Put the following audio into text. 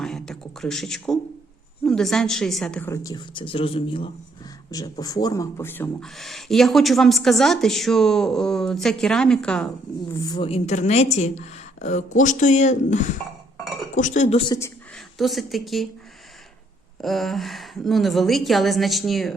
Таку кришечку. Ну, дизайн 60-х років, це зрозуміло. Вже по формах, по всьому. І я хочу вам сказати, що ця кераміка в інтернеті коштує досить такі, ну, невеликі, але значні.